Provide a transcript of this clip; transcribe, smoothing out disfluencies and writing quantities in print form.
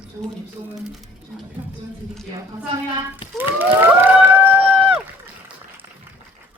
좋은 입소문 좀 드릴게요. 감사합니다.